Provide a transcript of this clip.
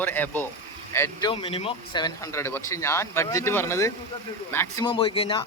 Above, ഏറ്റവും minimum 700. പക്ഷെ ഞാൻ ബഡ്ജറ്റ് പറഞ്ഞത് മാക്സിമം പോയി കഴിഞ്ഞാൽ.